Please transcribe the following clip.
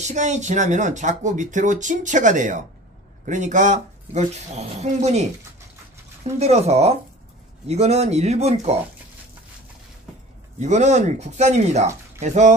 시간이 지나면은 자꾸 밑으로 침체가 돼요. 그러니까 이걸 충분히 흔들어서, 이거는 일본 거, 이거는 국산입니다. 그래서.